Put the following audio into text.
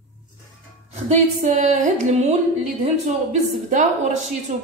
خديت هاد ال moule اللي دهنته بالزبده ورشيته.